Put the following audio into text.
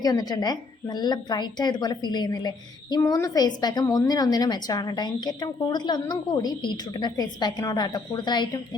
വന്നിട്ടുണ്ടേ, നല്ല bright ആയതുപോലെ feel ചെയ്യുന്നില്ലേ? ഈ മൂന്ന് ഫേസ് പാക്കും ഒന്നിനൊന്നിനും മെച്ചമാണ് കേട്ടോ. എനിക്ക് ഏറ്റവും കൂടുതലൊന്നും കൂടി ബീട്രൂട്ടിന്റെ ഫേസ് പാക്കിനോടാട്ടോ കൂടുതലായിട്ടും.